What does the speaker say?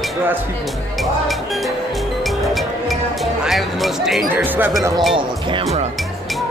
Go ask people. I have the most dangerous weapon of all, a camera.